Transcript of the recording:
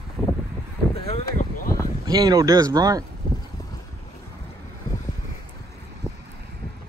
What the hell, that nigga blind? He ain't no Dez Bryant.